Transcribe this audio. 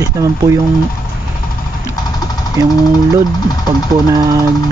Naman po yung load pag po nag.